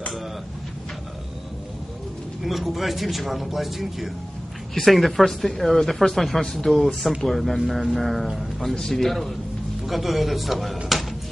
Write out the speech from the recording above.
Немножко упростим, чем на пластинке. He's saying the first one he wants to do a little simpler than on the CD. Ну, который вот это самое.